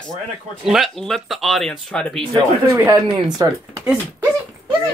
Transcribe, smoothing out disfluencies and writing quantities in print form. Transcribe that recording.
We're in a quartet. Let the audience try to beat Dylan. Technically, we hadn't even started. Izzy, Izzy, Izzy.